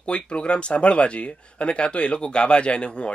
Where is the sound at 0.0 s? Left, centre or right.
Left.